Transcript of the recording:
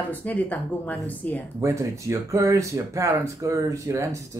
Harusnya ditanggung manusia. Whether it's your curse, your parents' curse, your ancestors'